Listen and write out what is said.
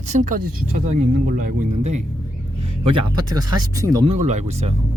4층까지 주차장이 있는 걸로 알고 있는데 여기 아파트가 40층이 넘는 걸로 알고 있어요.